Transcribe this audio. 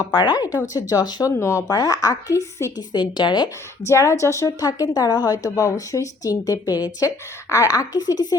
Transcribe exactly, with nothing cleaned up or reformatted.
পাড়া, এটা হচ্ছে যশোর নোয়াপাড়া আকিজ সিটি সেন্টারে। যারা যশোর থাকেন তারা হয়তো বা অবশ্যই চিনতে পেরেছেন। আর আকিজ সিটি।